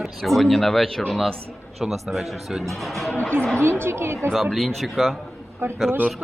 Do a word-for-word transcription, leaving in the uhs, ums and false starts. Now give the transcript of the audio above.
Сьогодні на вечір у нас. Що у нас на вечір сьогодні? Якісь блінчики, якась Два блінчика, картошка. Картошка.